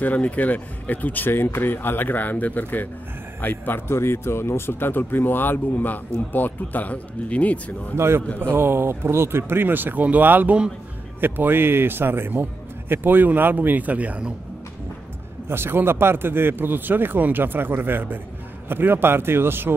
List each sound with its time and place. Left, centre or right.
0.0 s speech: left
1.3 s speech: left
7.9 s a man's voice: right
8.4 s speech: right
15.4 s speech: right